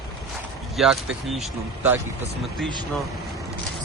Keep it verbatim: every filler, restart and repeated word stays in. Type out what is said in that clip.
Як технічно, так і косметично.